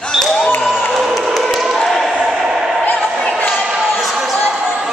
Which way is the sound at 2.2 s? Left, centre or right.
Centre.